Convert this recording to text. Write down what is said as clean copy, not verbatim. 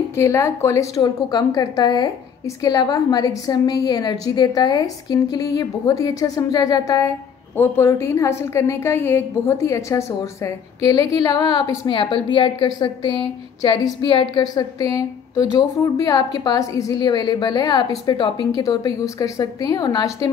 केला कोलेस्ट्रॉल को कम करता है। इसके अलावा हमारे जिस्म में ये एनर्जी देता है। स्किन के लिए ये बहुत ही अच्छा समझा जाता है और प्रोटीन हासिल करने का ये एक बहुत ही अच्छा सोर्स है। केले के अलावा आप इसमें एप्पल भी ऐड कर सकते हैं, चेरीज भी ऐड कर सकते हैं। तो जो फ्रूट भी आपके पास इजीली अवेलेबल है आप इस पर टॉपिंग के तौर पे यूज़ कर सकते हैं और नाश्ते में।